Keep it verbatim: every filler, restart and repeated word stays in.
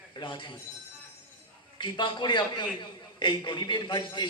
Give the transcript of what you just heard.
রাধে, কৃপা করে আপনি এই গরিবের বাড়িতে।